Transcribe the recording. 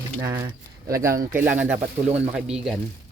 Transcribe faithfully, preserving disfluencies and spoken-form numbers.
Na talagang kailangan dapat tulungan, mga kaibigan.